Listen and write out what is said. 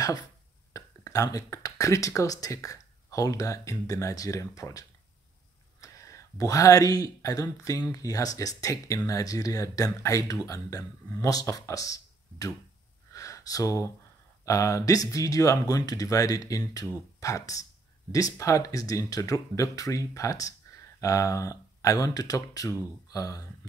I'm a critical stakeholder in the Nigerian project. Buhari, I don't think he has a stake in Nigeria than I do and than most of us do. So this video, I'm going to divide it into parts. This part is the introductory part. I want to talk to